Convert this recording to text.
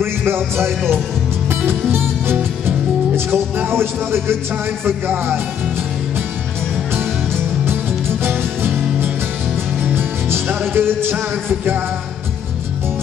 Green Belt title. It's called Now Is Not a Good Time for God. It's not a good time for God.